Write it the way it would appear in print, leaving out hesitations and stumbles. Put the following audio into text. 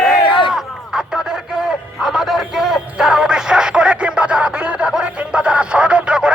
আপনাদেরকে, আমাদেরকে যারা অবিশ্বাস করে কিংবা যারা বিরোধিতা করে কিংবা যারা ষড়যন্ত্র করে।